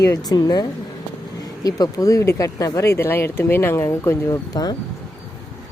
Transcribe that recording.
வச்சுருந்தேன். இப்போ புது வீடு கட்டின அப்புறம் இதெல்லாம் எடுத்துமே நாங்கள் அங்கே கொஞ்சம் வைப்பேன்.